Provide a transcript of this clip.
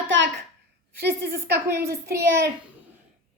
Atak. Wszyscy zeskakują ze strier.